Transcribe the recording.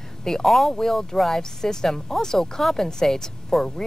The all-wheel drive system also compensates for rear.